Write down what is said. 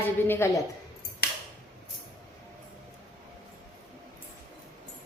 बी निघाल्यात.